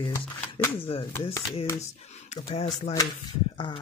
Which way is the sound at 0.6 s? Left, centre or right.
Left.